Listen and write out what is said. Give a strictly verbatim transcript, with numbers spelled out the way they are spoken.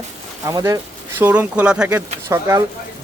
আমাদের শোরুম খোলা থাকে সকাল।